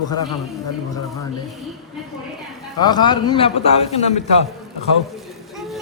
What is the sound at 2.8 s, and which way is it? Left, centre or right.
A man's voice, centre.